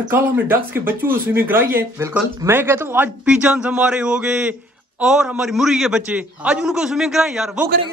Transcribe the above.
कल हमने डक्स के बच्चों को स्विमिंग कराई है। बिल्कुल। मैं कहता हूँ आज पिजन्स हमारे हो गए और हमारी मुर्गी के बच्चे, आज उनको स्विमिंग कराएं यार, वो करेंगे।